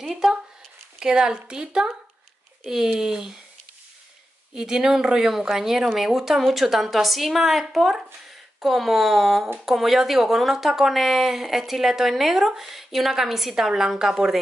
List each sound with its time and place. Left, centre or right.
0.0 s a woman's voice: centre
0.9 s a woman's voice: centre
4.6 s a woman's voice: centre